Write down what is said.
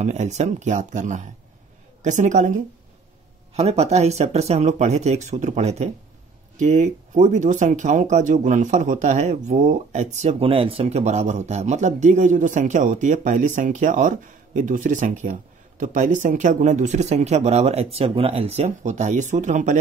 हमें एलसीएम ज्ञात करना है। कैसे निकालेंगे? हमें पता है, इस चैप्टर से हम लोग पढ़े थे, एक सूत्र पढ़े थे कि कोई भी दो संख्याओं का जो गुणनफल होता है वो एचसीएफ गुना एलसीएम के बराबर होता है। मतलब दी गई जो दो संख्या होती है, पहली संख्या और ये दूसरी संख्या, तो पहली संख्या गुना दूसरी संख्या बराबर एचसीएफ गुना एलसीएम होता है। ये सूत्र हम पहले।